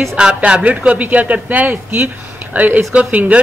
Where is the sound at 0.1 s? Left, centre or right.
Centre.